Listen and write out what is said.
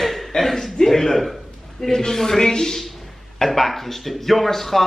Echt heel leuk. Het is fris. Het maakt je een stuk jonger, schat.